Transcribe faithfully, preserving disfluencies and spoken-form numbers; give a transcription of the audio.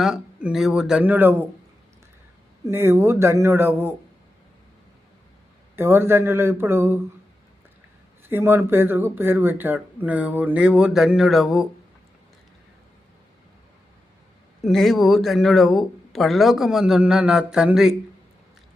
నీవు ధన్యుడవు, నీవు ధన్యుడవు. ఎవరు ధన్యులు ఇప్పుడు? సీమోను పేతురుకు పేరు పెట్టాడు. నీవు నీవు ధన్యుడవు, నీవు ధన్యుడవు, పరలోకమందున్న నా తండ్రి.